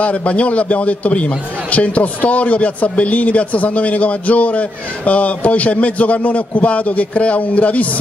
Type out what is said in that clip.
Bagnoli l'abbiamo detto prima, centro storico, Piazza Bellini, Piazza San Domenico Maggiore, poi c'è Mezzocannone occupato che crea un gravissimo